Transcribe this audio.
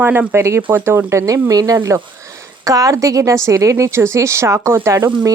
అనుమానం పెరిగిపోతూ ఉంటుంది మీనన్లో. కార్ దిగిన సిరిని చూసి షాక్ అవుతాడు.